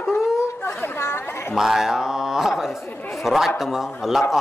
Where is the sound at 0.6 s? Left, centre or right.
Left.